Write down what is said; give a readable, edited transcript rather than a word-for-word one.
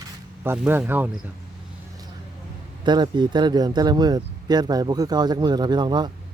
บ้านเมืองเฮานี่ครับ แต่ละปีแต่ละเดือนแต่ละมื้อเปลี่ยนไปบ่คือเก่าจักมื้อนะพี่น้องเนาะ